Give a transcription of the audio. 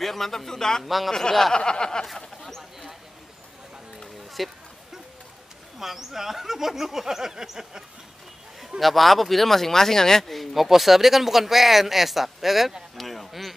Biar mantap sudah. Mangap sudah. Sip. Maksa nomor 2. Nggak apa-apa, pilihan masing-masing Kang ya. Mau pose dia kan bukan PNS tak, ya kan? Iya.